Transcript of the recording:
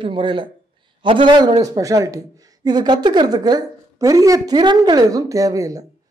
முறையில். அதுதான் இதனுடைய ஸ்பெஷாலிட்டி. இது கற்றுக்கிறதுக்கு பெரிய திறன்கள் எதுவும் தேவையில்லை.